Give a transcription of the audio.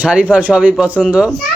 শারিফার সবই পছন্দ।